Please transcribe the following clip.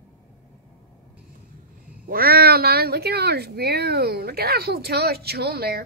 Wow, Daddy, look at all this view. Look at that hotel that's chilling there.